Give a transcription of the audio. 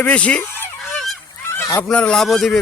বেশি, আপনার লাভও দিবে।